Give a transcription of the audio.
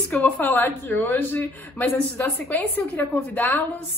Que eu vou falar aqui hoje, mas antes de dar sequência, eu queria convidá-los.